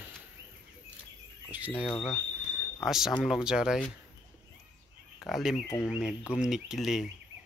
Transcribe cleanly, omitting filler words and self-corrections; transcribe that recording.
कुछ नहीं होगा। आज हम लोग जा रहे हैं कालिम्पोंग में घूमने के लिए।